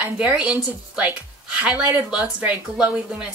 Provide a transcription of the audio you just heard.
I'm very into like highlighted looks, very glowy, luminous.